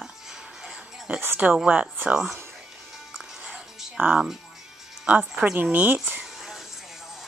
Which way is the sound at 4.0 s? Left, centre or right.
Right.